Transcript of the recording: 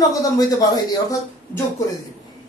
নগদান বইতে বাড়াই দিই, অর্থাৎ যোগ করে দিব।